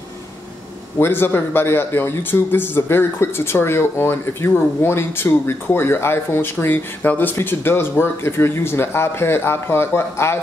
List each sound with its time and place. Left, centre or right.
0.9 s a man's voice: left